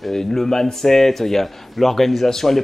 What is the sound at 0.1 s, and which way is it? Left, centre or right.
Speech, centre.